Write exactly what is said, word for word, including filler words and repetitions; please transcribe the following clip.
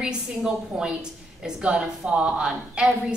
Single point is gonna fall on every